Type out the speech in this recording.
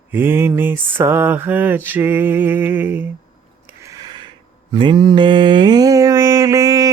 ഇനി സഹജേ നിന്നെ.